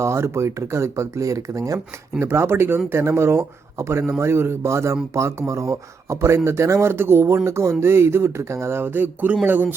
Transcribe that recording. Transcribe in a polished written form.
ஆறு போயிட்டுருக்கு, அதுக்கு பக்கத்துலேயே இருக்குதுங்க. இந்த ப்ராப்பர்ட்டிக்கு வந்து தென்னை மரம், அப்புறம் இந்த மாதிரி ஒரு பாதாம் பாக்கு மரம், அப்புறம் இந்த தென்னை மரத்துக்கு ஒவ்வொன்றுக்கும் வந்து இது விட்டுருக்காங்க. அதாவது குறுமிளகுன்னு.